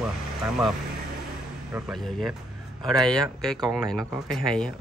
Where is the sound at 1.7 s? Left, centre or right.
Centre.